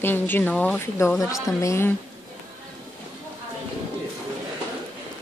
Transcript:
Tem de 9 dólares também.